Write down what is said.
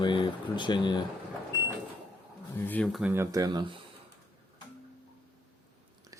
І включення, ввімкнення тена.